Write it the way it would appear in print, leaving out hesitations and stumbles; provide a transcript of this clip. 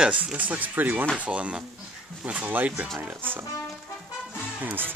This looks pretty wonderful with the light behind it. So.